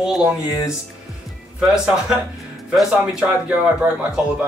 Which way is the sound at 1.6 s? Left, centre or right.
Centre.